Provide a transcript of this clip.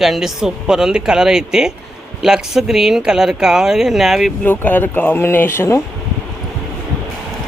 అండి, సూపర్ ఉంది కలర్ అయితే. Lux green colour కావాలి, navy blue colour combination.